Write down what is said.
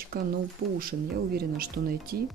No Potion. Я уверена, что найти.